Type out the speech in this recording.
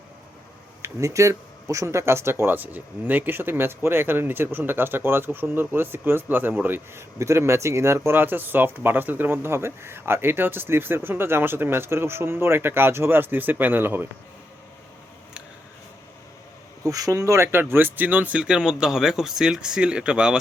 নিচের পোর্শনটা কাজটা করা আছে, যে নেকের সাথে ম্যাচ করে এখানে নিচের পোর্শনটা কাজটা করা আছে খুব সুন্দর করে, sequence plus embroidery, ভিতরে ম্যাচিং ইনার করা আছে, সফট বাটার সিল্কের মধ্যে হবে। আর এটা হচ্ছে স্লিভসের পোর্শনটা, জামার সাথে ম্যাচ করে খুব সুন্দর একটা কাজ হবে, আর স্লিভসের প্যানেল হবে। খুব সুন্দর একটা ড্রেস, চিনন সিল্কের মধ্যে হবে, খুব সিল্ক সিল্ক একটা ভাব।